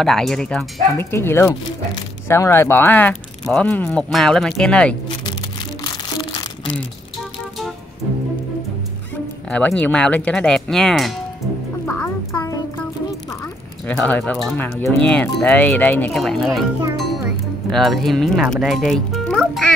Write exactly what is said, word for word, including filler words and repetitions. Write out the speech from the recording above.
Đại vô đi con, không biết cái gì luôn. Xong rồi bỏ bỏ một màu lên mà Ken ơi. Ừ. Rồi bỏ nhiều màu lên cho nó đẹp nha. Bỏ con con biết bỏ. Rồi phải bỏ màu vô nha. Đây đây nè các bạn ơi. Rồi thêm miếng màu bên đây đi.